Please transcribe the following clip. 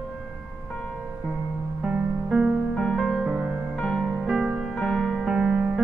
(no speech)